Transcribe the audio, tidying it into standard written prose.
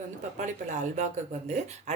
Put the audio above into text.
வந்து பப்பாளி பழ அல்வாக்கு வந்து.